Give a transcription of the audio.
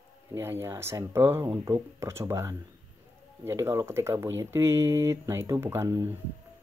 Ini hanya sampel untuk percobaan. Jadi kalau ketika bunyi tweet, nah itu bukan.